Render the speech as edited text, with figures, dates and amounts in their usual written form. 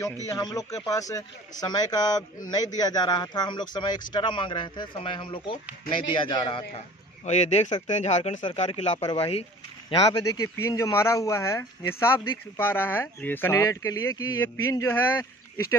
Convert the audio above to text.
क्योंकि हम लोग के पास समय का नहीं दिया जा रहा था, हम लोग समय एक्स्ट्रा मांग रहे थे, समय हम लोग को नहीं दिया जा रहा था। और ये देख सकते हैं झारखंड सरकार की लापरवाही। यहाँ पे देखिए पिन जो मारा हुआ है ये साफ दिख पा रहा है कैंडिडेट के लिए कि ये पिन जो है।